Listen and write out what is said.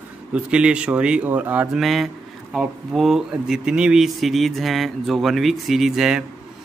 तो उसके लिए सॉरी। और आज मैं आपको जितनी भी सीरीज़ हैं जो 1 वीक सीरीज़ है।